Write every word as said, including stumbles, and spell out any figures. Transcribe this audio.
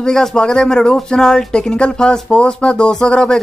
सभी का स्वागत है मेरे YouTube channel technical fast post में। दोस्तों अगर आप।